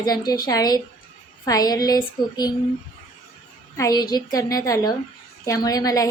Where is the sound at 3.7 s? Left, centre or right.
Centre.